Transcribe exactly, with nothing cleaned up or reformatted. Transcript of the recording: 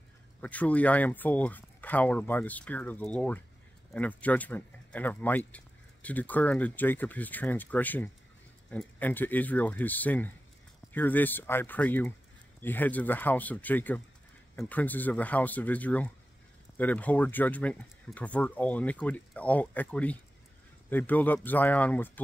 But truly I am full of power by the Spirit of the Lord, and of judgment, and of might, to declare unto Jacob his transgression, and, and to Israel his sin. Hear this, I pray you, ye heads of the house of Jacob, and princes of the house of Israel, that abhor judgment and pervert all iniquity, all equity. They build up Zion with